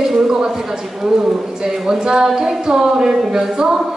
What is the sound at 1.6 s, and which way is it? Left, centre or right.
A woman's voice, centre.